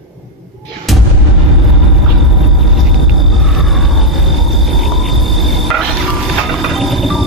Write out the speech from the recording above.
(no speech)